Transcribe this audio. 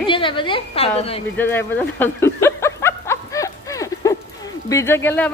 Bija jaiba je, tar jonno. Bija jaiba je, tar jonno. Bija gele.